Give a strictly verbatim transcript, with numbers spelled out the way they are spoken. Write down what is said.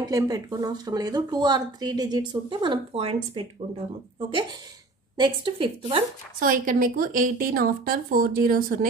ఏం పెట్టుకునే అవసరం లేదు. Two are three digits ఉంటే మనం పాయింట్స్ పెట్టుకుంటాము. Okay, next fifth one. So ఇక్కడ మీకు eighteen after four zeros ఉన్నాయి.